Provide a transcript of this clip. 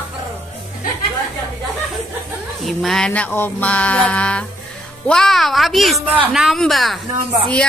Gimana Oma? Wow, habis. Nambah. Nambah. Siap.